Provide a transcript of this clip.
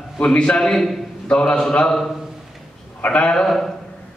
को निशानी दौरा सुरुवाल हटाएर।